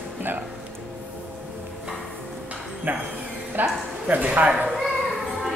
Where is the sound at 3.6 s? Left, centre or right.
Right.